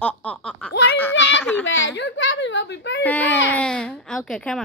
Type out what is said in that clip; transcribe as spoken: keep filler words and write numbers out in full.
What is that, man? Your grandma will be very bad. Okay, come on.